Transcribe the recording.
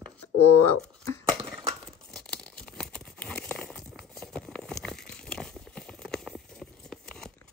Whoa.